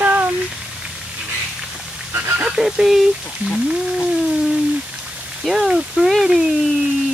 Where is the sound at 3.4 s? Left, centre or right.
Centre.